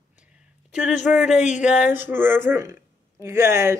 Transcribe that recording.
To this very day, you guys, forever, you guys.